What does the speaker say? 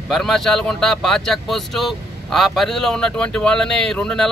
బర్మాషెల్గుంట, check post ఆ పరిధిలో ఉన్నటువంటి వాళ్ళని 2 నెలల.